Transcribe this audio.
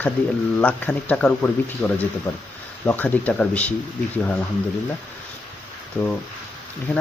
লাখখানিক টাকার উপরে বিক্রি করা যেতে পারে, লক্ষাধিক টাকার বেশি বিক্রি হয় আলহামদুলিল্লাহ। তো এখানে।